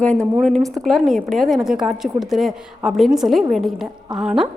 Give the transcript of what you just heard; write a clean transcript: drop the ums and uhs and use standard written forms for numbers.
இந்த 3 நிமிஷத்துக்குள்ளார நீ எப்படியாவது எனக்கு காட்சி கொடுத்துரு அப்படின்னு சொல்லி வேண்டிக்கிட்டேன். ஆனால்